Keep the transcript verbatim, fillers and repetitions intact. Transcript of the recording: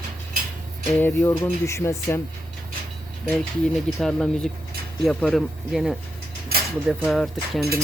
Eğer yorgun düşmezsem belki yine gitarla müzik yaparım. Gene bu defa artık kendim.